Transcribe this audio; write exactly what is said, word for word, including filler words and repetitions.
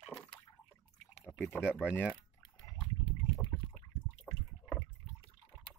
Tapi tidak banyak.